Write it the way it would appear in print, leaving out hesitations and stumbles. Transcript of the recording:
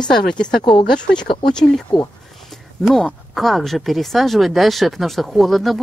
Пересаживать из такого горшочка очень легко. Но как же пересаживать дальше, потому что холодно будет.